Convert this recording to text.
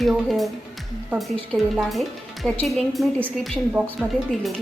Video हे publish केलेला आहे, त्याची लिंक मी डिस्क्रिप्शन बॉक्समध्ये दिलेली.